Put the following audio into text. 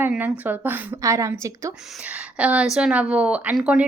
And ನಂಗೆ ಸ್ವಲ್ಪ ಆರಾಮ ಸಿಕ್ತು. ಸೊ ನಾವು ಅಂದ್ಕೊಂಡಿದ್ದ.